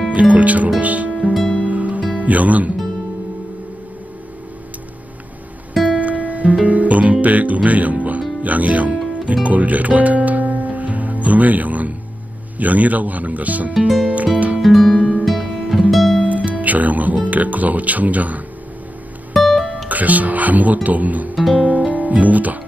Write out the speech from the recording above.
Equal 제로로서 0은 음 빼 음의 0과 양의 0 equal 제로가 된다. 음의 0은 0이라고 하는 것은 그렇다. 조용하고 깨끗하고 청정한, 그래서 아무것도 없는 무다.